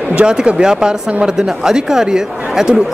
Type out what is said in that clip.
ජාතික ව්‍යාපාර සංවර්ධන අධිකාරිය ඇතුළු.